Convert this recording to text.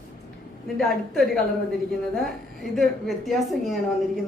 ഇതിന്റെ അടുത്തൊരു കളർ വന്നിരിക്കുന്നത്, ഇത് വ്യത്യാസം ഇങ്ങനെയാണ് വന്നിരിക്കുന്നത്.